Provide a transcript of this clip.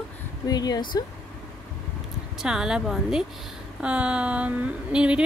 Videos చాలా బాగుంది. నేను.